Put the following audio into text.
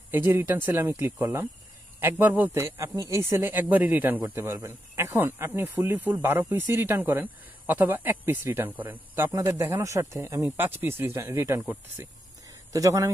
এই যে return sell আমি ক্লিক করলাম, একবার বলতে আপনি এই সেলে একবারই রিটার্ন করতে পারবেন। এখন আপনি ফুললি ফুল 12 পিসই রিটার্ন করেন অথবা এক পিস রিটার্ন করেন। তো আপনাদের দেখানোর স্বার্থে আমি 5 পিস রিটার্ন করতেছি। তো যখন আমি